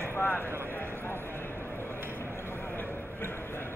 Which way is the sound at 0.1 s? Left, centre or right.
Left.